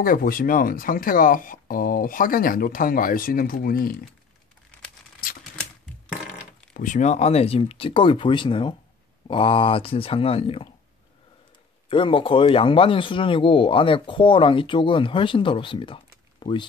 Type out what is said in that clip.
쪽에 보시면 상태가 확연히 안 좋다는 걸 알 수 있는 부분이 보시면 안에 지금 찌꺼기 보이시나요? 와, 진짜 장난 아니에요. 여기 뭐 거의 양반인 수준이고 안에 코어랑 이쪽은 훨씬 더럽습니다. 보이시죠?